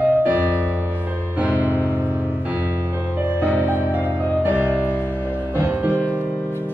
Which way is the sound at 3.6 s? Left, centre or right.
Right.